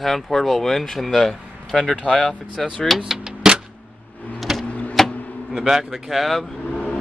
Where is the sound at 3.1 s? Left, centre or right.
Centre.